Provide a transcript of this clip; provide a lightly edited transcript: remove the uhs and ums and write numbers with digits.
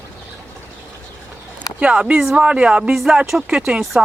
Ya biz var ya, bizler çok kötü insan.